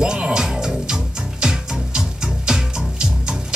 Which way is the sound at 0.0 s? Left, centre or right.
Centre.